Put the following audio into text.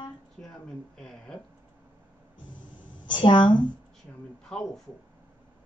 加 mean add. 强。强 mean powerful.